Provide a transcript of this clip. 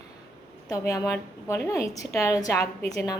তবে আমার বলে না ইচ্ছেটা আরও জাগবে যে না।